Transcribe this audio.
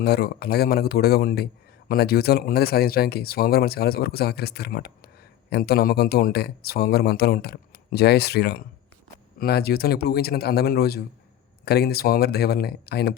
ఉన్నారో అలాగే మనకు తోడుగా ఉండి మన జీవితంలో ఉన్నతి సాధించడానికి స్వామివారు మనకు చాలా వరకు సహకరిస్తారన్నమాట. ఎంతో నమ్మకంతో ఉంటే స్వామివారు మనతోనే ఉంటారు. జై శ్రీరామ్. నా జీవితంలో ఎప్పుడు ఊహించినంత అందమైన రోజు కలిగింది స్వామివారి దయ వల్లనే. ఆయన.